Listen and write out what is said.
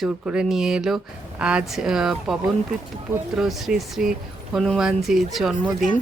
জোর করে নিয়ে এলো। আজ পবনপুত্র শ্রী শ্রী হনুমানজির জন্মদিন।